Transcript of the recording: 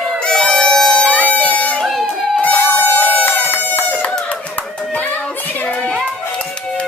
Scared.